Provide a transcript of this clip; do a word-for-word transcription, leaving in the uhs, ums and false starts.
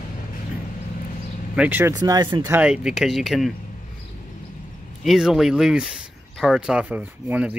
Make sure it's nice and tight because you can easily lose parts off of one of these.